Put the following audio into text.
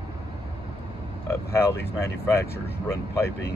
of how these manufacturers run piping.